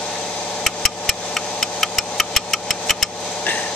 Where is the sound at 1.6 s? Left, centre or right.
Centre.